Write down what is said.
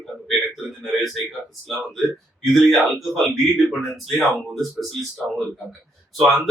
இருக்காங்க. இப்ப எனக்கு தெரிஞ்ச நிறைய சைக்காட்ரிஸ்ட்லாம் வந்து இதுலயே ஆல்கஹால் டிபெண்டன்ஸ்லயே அவங்க வந்து ஸ்பெஷலிஸ்டாவும் இருக்காங்க. ஸோ அந்த